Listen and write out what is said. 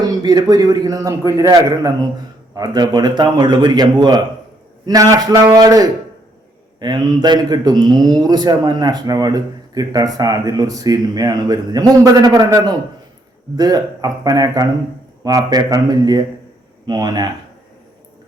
ഗംഭീര പൊരി പൊരിക്കണമെന്ന് നമുക്ക് വലിയൊരു ആഗ്രഹം ഉണ്ടായിരുന്നു. അതേപോലെ തമിഴിൽ പൊരിക്കാൻ പോവാ. നാഷണൽ അവാർഡ് എന്തായാലും കിട്ടും. 100% നാഷണൽ അവാർഡ് കിട്ടാൻ സാധ്യതയുള്ള ഒരു സിനിമയാണ് വരുന്നത്. ഞാൻ മുമ്പ് തന്നെ പറഞ്ഞിട്ടുണ്ടായിരുന്നു, ഇത് അപ്പനേക്കാളും വാപ്പയേക്കാളും വലിയ മോന.